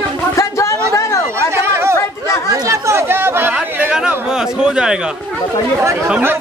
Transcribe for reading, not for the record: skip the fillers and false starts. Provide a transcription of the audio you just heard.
काट लेगा ना, बस हो जाएगा। हम लोग।